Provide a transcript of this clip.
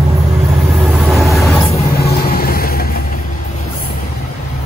(no speech)